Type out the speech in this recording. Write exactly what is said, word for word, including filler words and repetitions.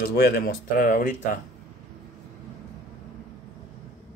Los voy a demostrar ahorita.